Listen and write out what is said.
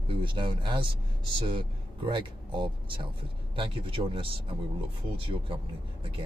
Who is known as Sir Greg of Telford. Thank you for joining us, and we will look forward to your company again.